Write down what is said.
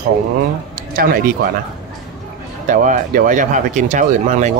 ของเจ้าไหนดีกว่านะ แต่ว่าเดี๋ยวว่าจะพาไปกินเจ้าอื่นบ้างในงบ